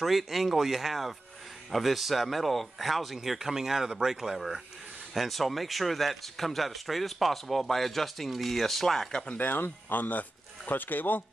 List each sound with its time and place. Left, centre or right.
0.0 s speech: centre
9.2 s speech: left